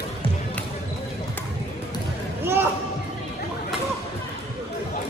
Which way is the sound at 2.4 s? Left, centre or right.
Centre.